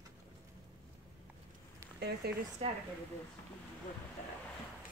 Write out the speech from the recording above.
And if they're just static images, we can work with that.